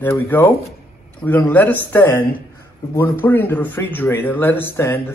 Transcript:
There we go. We're gonna let it stand. We're gonna put it in the refrigerator, let it stand.